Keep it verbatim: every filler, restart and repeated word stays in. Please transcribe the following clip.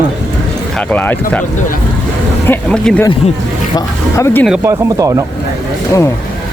ขากหลายทุกท่าน เฮ้มากินเท่านี้ เขาไปกินกับปอยเขามาต่อเนาะ เออ